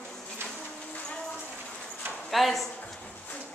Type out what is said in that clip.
Guys.